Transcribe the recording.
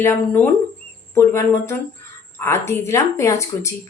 দিলাম নুন পরিমাণ মতন, আর দিয়ে দিলাম পেঁয়াজ কুচি।